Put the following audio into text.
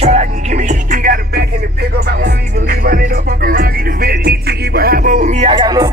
I can give me some street, got it back in the pickup. I won't even leave, run it up, fuck around, get the vet, BT, keep a hop over me. I got love.